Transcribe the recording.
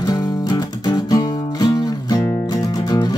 (no speech)